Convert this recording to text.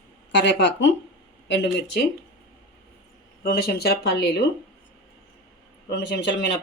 కరివేపాకు, ఎండుమిర్చి, 2 చెంచాల పల్లీలు, 2 చెంచాల.